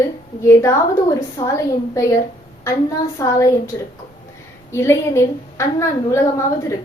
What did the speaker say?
ஏதாவது ஒரு சாலையின் பெயர் அண்ணா சாலை என்றிருக்கும். இல்லையெனில் அண்ணா நூலகமாவது இருக்கும்.